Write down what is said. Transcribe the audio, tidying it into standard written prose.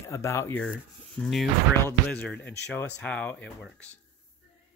About your new frilled lizard and show us how it works.